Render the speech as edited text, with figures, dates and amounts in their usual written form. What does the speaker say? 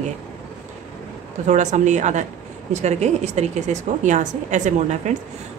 तो थोड़ा सा हमने ये आधा इंच करके इस तरीके से इसको यहाँ से ऐसे मोड़ना है फ्रेंड्स।